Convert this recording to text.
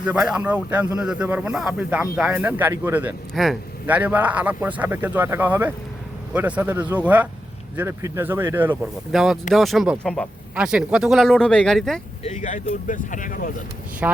যে ভাই আমরা টেনশনে যেতে পারবো না, আপনি দাম যায় নেন, গাড়ি করে দেন। গাড়ি ভাড়া আলাপ করে সাপেক্ষে যয় টাকা হবে ওইটার সাথে যোগ হয়, যেটা ফিটনেস হবে, এটা হলো বড় কথা। দেওয়া দেওয়া সম্ভব? সম্ভব। আসেন, কতগুলো লোড হবে এই গাড়িতে? এই গাড়িতে উঠবে 11,500।